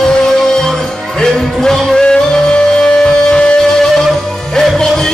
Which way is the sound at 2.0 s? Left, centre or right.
Left.